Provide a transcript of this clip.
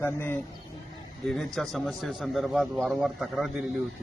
त्यांनी ड्रेनेजच्या समस्येसंदर्भात वारंवार तक्रार दिलेली होती.